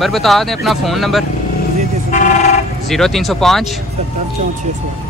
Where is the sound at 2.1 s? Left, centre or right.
Left.